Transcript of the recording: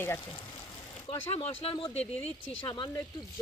গেছে। কষা মশলার মধ্যে দিয়ে দিচ্ছি সামান্য একটু।